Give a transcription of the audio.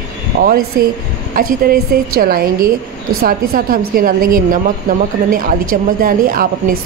और इसे अच्छी तरह से चलाएंगे। तो साथ ही साथ हम इसके डाल देंगे नमक। नमक मैंने आधी चम्मच डाली, आप अपने।